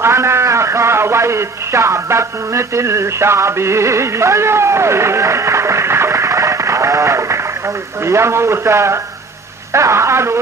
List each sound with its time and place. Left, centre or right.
0.0 s a man's voice: right